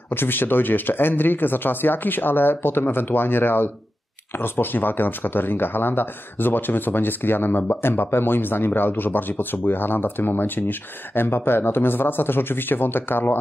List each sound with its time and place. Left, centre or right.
0.1 s speech: left